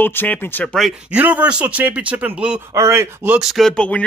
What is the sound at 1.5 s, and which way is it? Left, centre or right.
Speech, right.